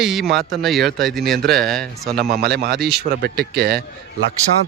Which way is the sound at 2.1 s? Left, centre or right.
Right.